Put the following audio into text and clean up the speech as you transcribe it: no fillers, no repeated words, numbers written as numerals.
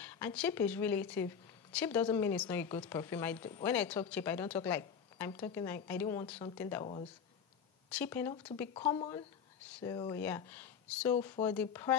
And cheap is relative. Cheap doesn't mean it's not a good perfume. When I talk cheap, I don't talk like, I'm talking like I didn't want something that was cheap enough to be common. So yeah. So for the price.